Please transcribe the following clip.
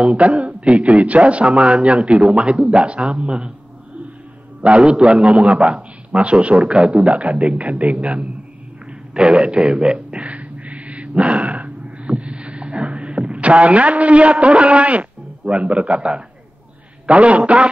Diomongkan di gereja sama yang di rumah itu tidak sama. Lalu Tuhan ngomong apa? Masuk surga itu tidak gandeng-gandengan, dewek-dewek. Nah, jangan lihat orang lain. Tuhan berkata, kalau kamu